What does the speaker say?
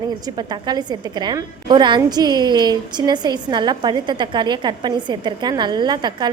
வதங்கிருச்சு. இப்போ தக்காளி சேர்த்துக்கிறேன். ஒரு 5 சின்ன சைஸ் நல்லா பழுத்த தக்காளியை கட் பண்ணி சேர்த்துருக்கேன். நல்லா தக்காளி.